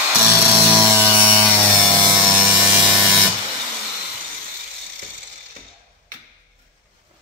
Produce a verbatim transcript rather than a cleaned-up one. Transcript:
(no speech)